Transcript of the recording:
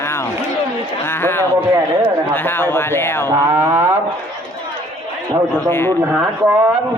อ้าว อ้าว เบิ่งแล้วบ่แพ้เด้อนะครับ อ้าว ว่าแล้ว ครับ เราจะต้องลุ้นหาก่อน